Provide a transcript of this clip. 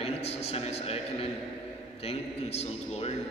Grenzen seines eigenen Denkens und Wollens.